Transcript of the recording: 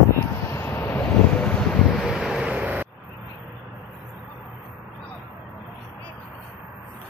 (no speech)